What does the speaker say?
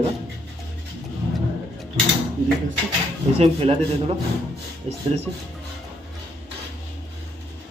देखिए दोस्तों, इसे हम फैला देते हैं थोड़ा इस तरह से।